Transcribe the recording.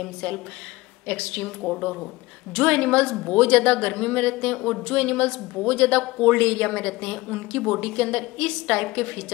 Themselves extreme cold और hot. जो animals बहुत ज़्यादा गर्मी में रहते हैं और जो एनिमल्स बहुत ज़्यादा कोल्ड एरिया में रहते हैं, उनकी बॉडी के अंदर इस टाइप के फीचर।